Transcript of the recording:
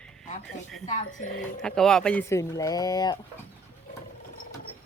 3 8 กับ 24 ถ้าก็ว่าไปซื่อๆนี่แหล้ว